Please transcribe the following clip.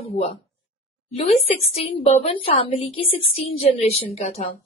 हुआ। Louis 16 bourbon family की 16 generation का था।